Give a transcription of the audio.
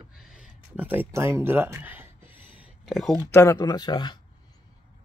Natay time dira. Kay hugta na to na siya.